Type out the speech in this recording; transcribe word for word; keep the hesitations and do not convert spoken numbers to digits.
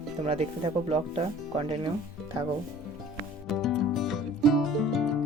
তোমরা দেখতে থাকো ব্লগটা, কন্টিনিউ থাকো।